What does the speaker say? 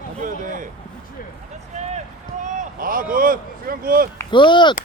봐줘야 돼. 아, good! 승현 good! Good!